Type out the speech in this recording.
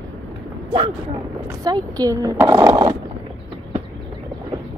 Cycle.